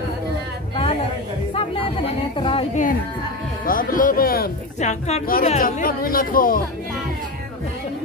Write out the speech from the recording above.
सब Leben, Netra Eben. सब Leben. चक्कट भी नाखो।